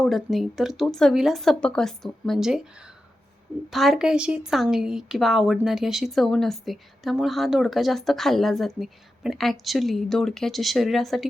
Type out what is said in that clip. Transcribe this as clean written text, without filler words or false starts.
आवडत नाही? तर तो चवीला सपक असतो, म्हणजे फार काही अशी चांगली किंवा आवडणारी अशी चव नसते, त्यामुळे हा दोडका जास्त खाल्ला जात नाही. पण ॲक्च्युली दोडक्याचे शरीरासाठी.